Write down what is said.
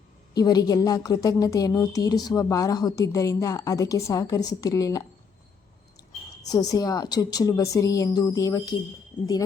ಇವರಿಗೆಲ್ಲ ಕೃತಜ್ಞತೆಯನ್ನು ತೀರಿಸುವ ಭಾರ ಹೊತ್ತಿದ್ದರಿಂದ ಅದಕ್ಕೆ ಸಹಕರಿಸುತ್ತಿರಲಿಲ್ಲ. ಸೊಸೆಯ ಚೊಚ್ಚಲು ಬಸುರಿ ಎಂದು ದೇವಕಿ ದಿನ.